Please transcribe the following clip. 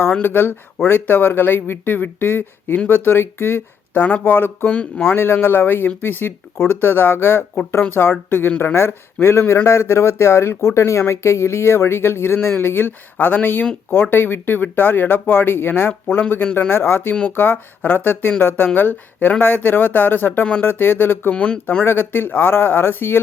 ஆண்டுகள் உழைத்தவர்களை விட்டு விட்டு இன்பதுரைக்கும் தனபாலுக்கும் மாநிலங்களவை எம்பி சீட் கொடுத்ததாக குற்றம் சாட்டுகின்றனர். மேலும் 2026இல் கூட்டணி அமைக்க எளிய வழிகள் இருந்த நிலையில் அதனையும் கோட்டை விட்டு விட்டார் எடப்பாடி என புலம்புகின்றனர் அதிமுக ரத்தத்தின் ரத்தங்கள். 2026 சட்டமன்ற தேர்தலுக்கு முன் தமிழகத்தில் அரசியல்.